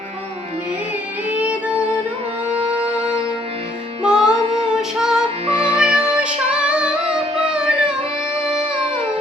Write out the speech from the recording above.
বেদন মম সফল স্বপন।